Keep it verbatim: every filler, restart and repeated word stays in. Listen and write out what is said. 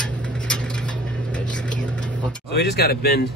I just can't. So we just gotta bend.